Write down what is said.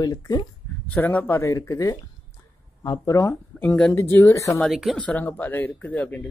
கோயிலுக்கு சுரங்கப்பாதை இருக்குது. அப்புறம் இங்கேருந்து ஜீவர் சமாதிக்கு சுரங்கப்பாதை இருக்குது அப்படின்றது.